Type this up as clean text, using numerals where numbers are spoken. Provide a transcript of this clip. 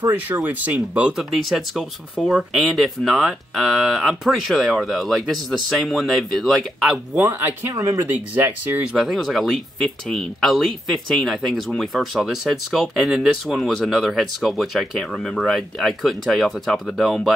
Pretty sure we've seen both of these head sculpts before, and if not, I'm pretty sure they are, though. Like, this is the same one they've, like, I can't remember the exact series, but I think it was like Elite 15. Elite 15, I think, is when we first saw this head sculpt, and then this one was another head sculpt, which I can't remember. I couldn't tell you off the top of the dome, but